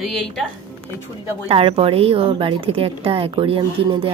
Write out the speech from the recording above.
তারপরেই ও বাড়ি থেকে একটা অ্যাকোয়ারিয়াম কিনে দেওয়া।